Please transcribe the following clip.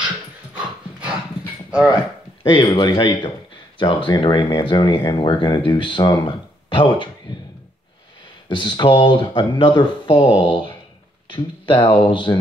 All right. Hey, everybody. How you doing? It's Alexander A. Manzoni, and we're going to do some poetry. This is called Another Fall, 2000.